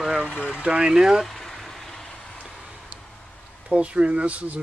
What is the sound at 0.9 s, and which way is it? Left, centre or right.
Speech, centre.